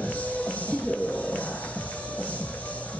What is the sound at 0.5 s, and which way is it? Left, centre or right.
Music, left.